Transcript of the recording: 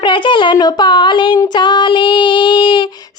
ప్రజలను పాలించాలి.